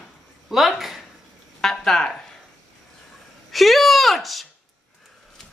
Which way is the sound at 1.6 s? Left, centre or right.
Centre.